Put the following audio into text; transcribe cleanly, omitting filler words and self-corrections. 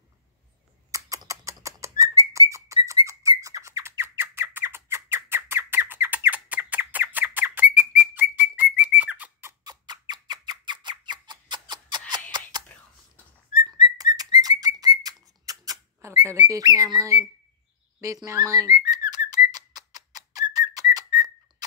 Fala com ela, beijo minha mãe. Beijo minha mãe.